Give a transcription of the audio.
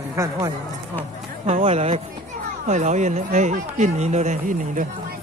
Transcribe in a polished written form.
你看外劳印尼的呢，印尼的。